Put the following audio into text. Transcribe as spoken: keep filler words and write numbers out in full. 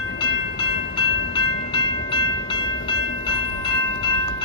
(no speech)